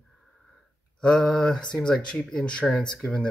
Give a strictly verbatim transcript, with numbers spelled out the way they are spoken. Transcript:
Uh, seems like cheap insurance given that.